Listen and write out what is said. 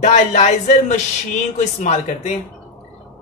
Dialyser machine को इस्तेमाल करते हैं।